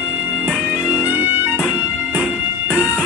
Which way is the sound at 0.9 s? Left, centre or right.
Right.